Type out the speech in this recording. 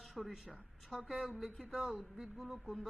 সরিষা। ছকে উল্লেখিত উদ্ভিদগুলো কোন